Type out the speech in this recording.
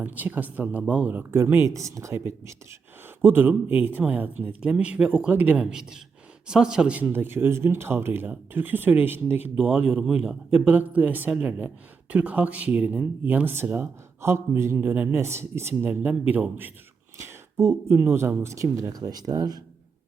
Çiçek hastalığına bağlı olarak görme yetisini kaybetmiştir. Bu durum eğitim hayatını etkilemiş ve okula gidememiştir. Saz çalışındaki özgün tavrıyla, türkü söyleyişindeki doğal yorumuyla ve bıraktığı eserlerle Türk halk şiirinin yanı sıra halk müziğinin de önemli isimlerinden biri olmuştur. Bu ünlü ozanımız kimdir arkadaşlar?